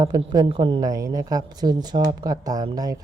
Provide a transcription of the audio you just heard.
เพื่อนๆคนไหนนะครับ ชื่นชอบก็ตามได้